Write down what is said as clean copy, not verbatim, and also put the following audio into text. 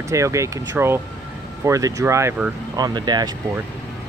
Tailgate control for the driver on the dashboard.